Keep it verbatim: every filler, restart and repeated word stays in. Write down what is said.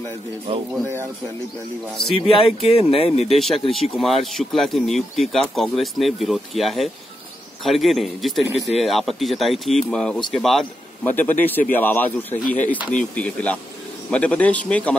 बोले यार पहली पहली बार। सीबीआई के नए निदेशक ऋषि कुमार शुक्ला की नियुक्ति का कांग्रेस ने विरोध किया है। खड़गे ने जिस तरीके से आपत्ति जताई थी, उसके बाद मध्य प्रदेश से भी अब आवाज उठ रही है इस नियुक्ति के खिलाफ। मध्य प्रदेश में कमल।